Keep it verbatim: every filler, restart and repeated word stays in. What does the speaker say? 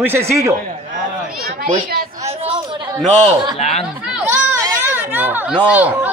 Muy sencillo. Muy... No. No. No.